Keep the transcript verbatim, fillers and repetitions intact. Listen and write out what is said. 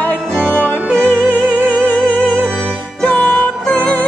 For me. Your